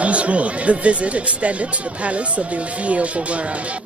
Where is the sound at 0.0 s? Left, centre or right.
Right.